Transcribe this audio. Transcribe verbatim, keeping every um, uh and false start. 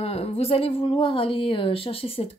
Vous allez vouloir aller chercher cette